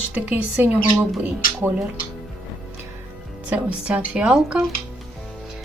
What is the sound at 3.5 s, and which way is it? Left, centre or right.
A woman's voice, right.